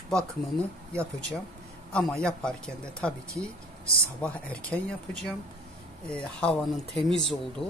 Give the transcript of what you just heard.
Bakımımı yapacağım. Ama yaparken de tabii ki sabah erken yapacağım. Havanın temiz olduğu.